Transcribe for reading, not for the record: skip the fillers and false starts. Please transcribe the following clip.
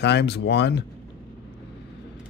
Times 1.